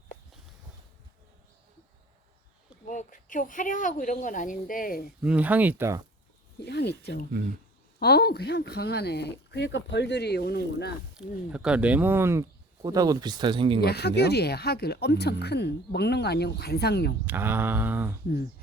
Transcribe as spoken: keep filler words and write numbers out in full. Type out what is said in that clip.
뭐 그렇게 화려하고 이런 건 아닌데 음, 향이 있다. 향 있죠. 음. 어, 그 향 강하네. 그러니까 벌들이 오는구나. 음. 약간 레몬 꽃하고도 비슷하게 생긴 것 이게 같은데요. 하귤이에요. 하귤. 엄청 음. 큰 먹는 거 아니고 관상용. 아. 음.